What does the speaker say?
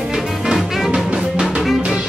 (no speech)